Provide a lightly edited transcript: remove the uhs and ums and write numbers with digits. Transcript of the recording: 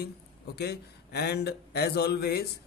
Okay, and as always,